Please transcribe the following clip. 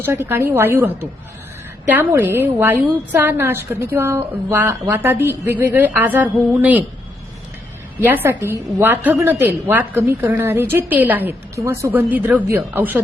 ठिकाणी वायू राहतो, त्यामुळे वायूचा नाश करणे किंवा वातादी वेगवेगळे आजार होऊ नये यासाठी वातघ्न तेल, वात कमी करणारे जे तेल आहेत किंवा सुगंधी द्रव्य, औषध.